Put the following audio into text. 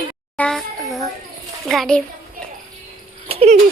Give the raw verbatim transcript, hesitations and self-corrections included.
ગાડી.